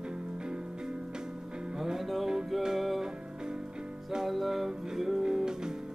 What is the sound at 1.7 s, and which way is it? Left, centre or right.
Music, centre.